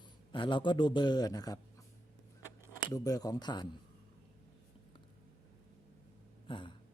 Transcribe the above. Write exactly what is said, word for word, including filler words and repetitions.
อ่าเราก็ดูเบอร์นะครับ ดูเบอร์ของถ่าน อ่า